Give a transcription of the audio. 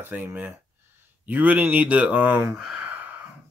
Thing, man. You really need to.